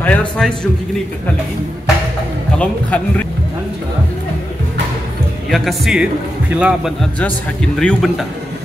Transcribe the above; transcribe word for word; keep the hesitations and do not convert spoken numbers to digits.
Tire size jong kini ke kali kalong khan ri ya kasit phila ban adjust hakin riu benta.